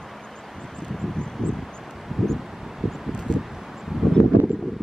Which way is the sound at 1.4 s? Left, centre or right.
Centre.